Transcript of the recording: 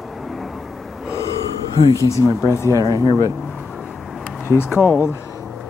You can't see my breath yet right here, but she's cold.